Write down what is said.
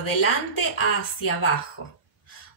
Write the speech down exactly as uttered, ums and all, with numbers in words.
Delante hacia abajo.